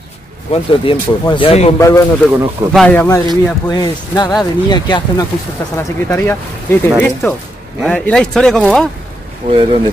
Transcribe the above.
¿Cuánto tiempo? ya Pues sí. Con barba no te conozco. Vaya, madre mía, pues nada, venía aquí a hacer una consulta a la secretaría y te he visto. ¿Eh? ¿Y la historia cómo va? Pues donde